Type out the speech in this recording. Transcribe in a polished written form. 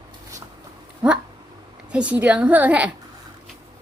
วะ ใส่สีเหลืองเฮ้อแท้